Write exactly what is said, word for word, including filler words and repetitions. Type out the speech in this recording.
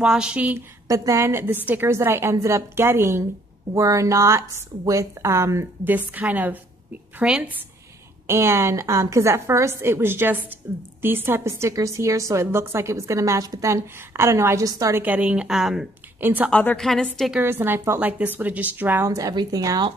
Washi, but then the stickers that I ended up getting were not with um, this kind of print. And because um, at first it was just these type of stickers here, so it looks like it was gonna match, but then I don't know, I just started getting um, into other kind of stickers, and I felt like this would have just drowned everything out.